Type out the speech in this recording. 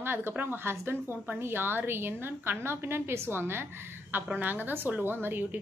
அதுக்கப்புறம் அவங்க husband phone பண்ணி யார் என்னன்னு கண்ணா பின்னான்னு பேசுவாங்க. அப்புறம் நாங்கள் தான் சொல்லுவோம், இந்த மாதிரி யூடியூப்.